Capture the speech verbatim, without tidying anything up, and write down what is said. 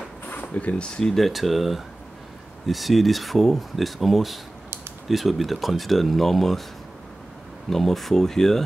You can see that uh, you see this fold, this almost, this will be the considered normal, normal fold here.